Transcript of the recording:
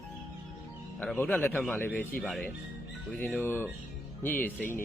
အဲ့တော့ဗုဒ္ဓလက်ထက်မှာလည်းပဲရှိပါတယ်။ဦးဇင်းတို့မြစ်ရည်စိမ်း။